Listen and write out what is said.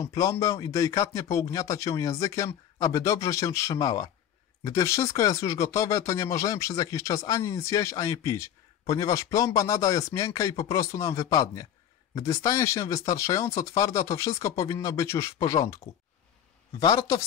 Plombę i delikatnie pougniatać ją językiem, aby dobrze się trzymała. Gdy wszystko jest już gotowe, to nie możemy przez jakiś czas ani nic jeść, ani pić, ponieważ plomba nadal jest miękka i po prostu nam wypadnie. Gdy stanie się wystarczająco twarda, to wszystko powinno być już w porządku. Warto